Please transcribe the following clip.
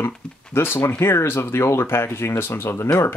This one here is of the older packaging, this one's of the newer